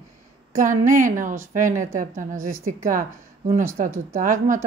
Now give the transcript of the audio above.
Κανένα, ως φαίνεται από τα ναζιστικά γνωστά του τάγματα.